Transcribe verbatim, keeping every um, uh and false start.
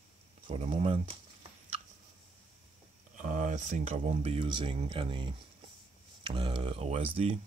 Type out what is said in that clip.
For the moment. I think I won't be using any uh, O S D.